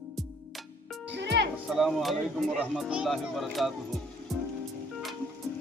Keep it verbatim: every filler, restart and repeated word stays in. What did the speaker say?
అస్సలాము అలైకుం వరహమతుల్లాహి వబరకాతుహు.